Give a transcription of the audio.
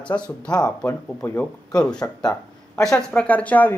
सुद्धा आपण उपयोग करू शकता. अशाच प्रकारच्या.